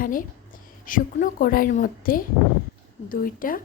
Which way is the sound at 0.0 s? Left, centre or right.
Left.